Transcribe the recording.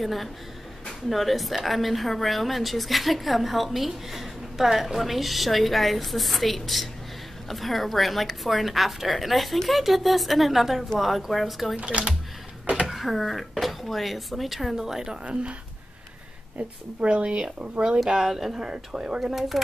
Gonna notice that I'm in her room and she's gonna come help me. But let me show you guys the state of her room, like before and after. And I think I did this in another vlog where I was going through her toys. Let me turn the light on. It's really, really bad in her toy organizer.